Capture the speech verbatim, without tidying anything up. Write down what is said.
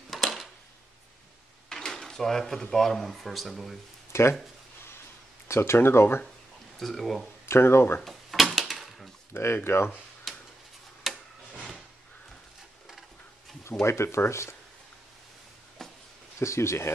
So I have put the bottom one first, I believe. Okay. So turn it over. Does it, well. Turn it over. Okay. There you go. Wipe it first. Just use your hand.